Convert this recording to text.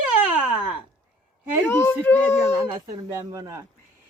Ya. Her gün süt veriyorum anasını ben buna.